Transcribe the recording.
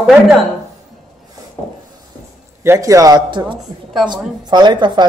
Guardando. E aqui, ó. Nossa, que tamanho. Fala aí pra